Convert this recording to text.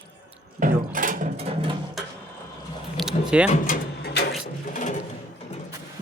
જો છે.